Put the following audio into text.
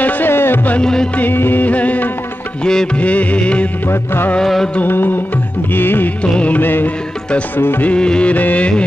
कैसे बनती है, ये भेद बता दूं गीतों में तस्वीरें।